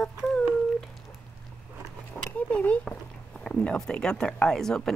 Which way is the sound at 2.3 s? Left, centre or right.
Left.